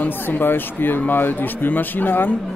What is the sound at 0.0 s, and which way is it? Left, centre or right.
Speech, left.